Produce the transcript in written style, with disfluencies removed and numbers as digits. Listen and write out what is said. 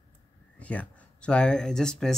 Yeah, so I just press.